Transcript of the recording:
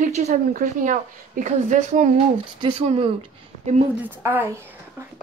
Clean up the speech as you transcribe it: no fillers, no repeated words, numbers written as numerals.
Pictures have been creeping out because this one moved. This one moved. It moved its eye.